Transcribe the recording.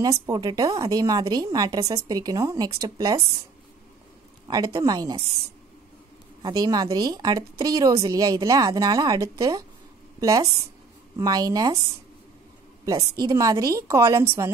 Minus போட்டுட்டு அதே மாதிரி மேட்ரிசஸ் பிரிக்கணும். நெக்ஸ்ட் ப்ளஸ், அடுத்து மைனஸ், அதே மாதிரி அடுத்து 3 ரோஸ் இல்லையா இதில், அதனால அடுத்து plus minus plus, இது மாதிரி காலம்ஸ் வந்து.